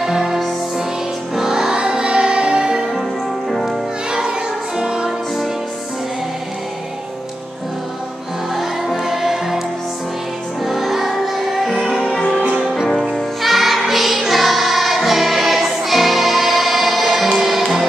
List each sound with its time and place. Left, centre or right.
0.0 s music: centre
3.4 s music: centre
4.7 s music: centre
8.5 s music: centre
10.6 s music: centre
12.5 s music: centre
13.4 s music: centre